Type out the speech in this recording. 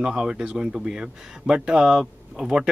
Know how it is going to behave, but what.